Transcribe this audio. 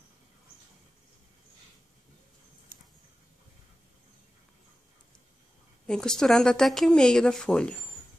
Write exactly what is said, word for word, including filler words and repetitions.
Vem costurando até aqui o meio da folha.